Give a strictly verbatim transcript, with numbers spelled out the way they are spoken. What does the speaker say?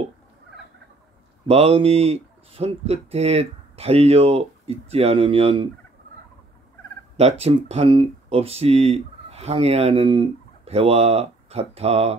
마음이 손끝에 달려 있지 않으면 나침판 없이 항해하는 배와 같아.